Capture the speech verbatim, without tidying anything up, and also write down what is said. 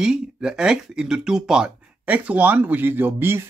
the x into two parts. x one, which is your B C.